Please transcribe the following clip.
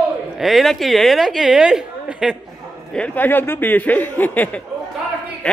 É ele aqui, é ele aqui, hein? Ele faz jogo do bicho, hein?